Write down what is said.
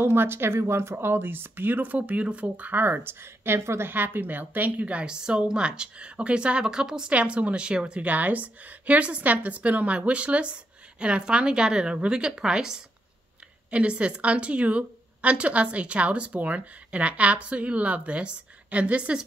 Much, everyone, for all these beautiful, beautiful cards and for the Happy Mail. Thank you guys so much. Okay, so I have a couple stamps I want to share with you guys. Here's a stamp that's been on my wish list, and I finally got it at a really good price. And it says, unto you, unto us a child is born, and I absolutely love this. And this is